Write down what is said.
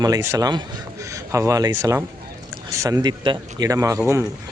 அலைஹிஸ்ஸலாம், ஹவ்வா அலைஹிஸ்ஸலாம் சந்தித்த இடமாகவும்.